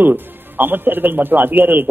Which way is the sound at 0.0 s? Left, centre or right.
Right.